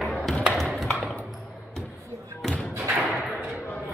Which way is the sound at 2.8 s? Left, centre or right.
Right.